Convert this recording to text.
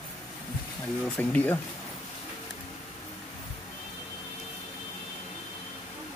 Phanh đĩa.